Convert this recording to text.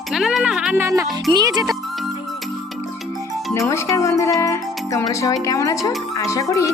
না না না না, আর না না, নিয়ে যেতে। নমস্কার বন্ধুরা, তোমরা সবাই কেমন আছো? আশা করি।